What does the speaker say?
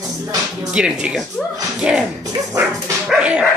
Get him, Chica. Get him. Get him.